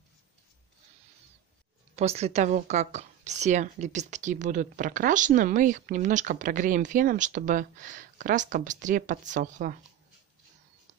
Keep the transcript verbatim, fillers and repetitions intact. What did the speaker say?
После того, как все лепестки будут прокрашены, мы их немножко прогреем феном, чтобы краска быстрее подсохла.